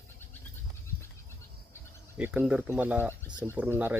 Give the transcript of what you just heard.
एकंदर तुम्हाला संपूर्ण नारळ.